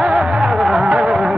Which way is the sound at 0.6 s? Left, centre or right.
Centre.